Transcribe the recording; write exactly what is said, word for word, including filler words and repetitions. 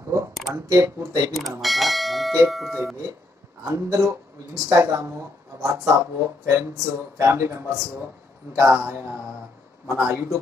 One కే పూర్తి అయిపోయింది అనమాట. వన్ కే పూర్తయింది. అందరూ Instagram, WhatsApp, friends, family members, ఇంకా మన యూట్యూబ్.